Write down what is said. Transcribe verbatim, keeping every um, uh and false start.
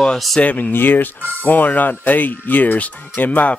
Seven years, going on eight years in my.